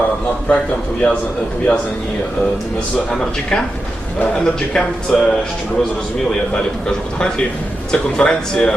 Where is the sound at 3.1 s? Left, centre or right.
Centre.